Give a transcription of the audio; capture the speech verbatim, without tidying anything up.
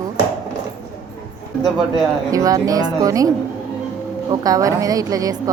ఇవన్నీ వేసుకొని ఒక కవర్ మీద ఇట్లా చేసుకోవాలి.